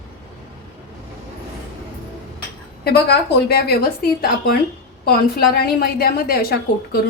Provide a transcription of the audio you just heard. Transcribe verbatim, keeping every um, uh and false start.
हे बघा, कोलब्या व्यवस्थित आपण कॉर्नफ्लॉवर आणि मैद्यामध्ये अशा कोट करून.